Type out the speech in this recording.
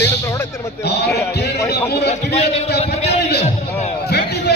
ಹೊಡತ್ತಾರೆ ಮತ್ತೆ. 6 3 ಕಿಡಿಯಾದಂತಹ ಪಂದ್ಯ ಇದು.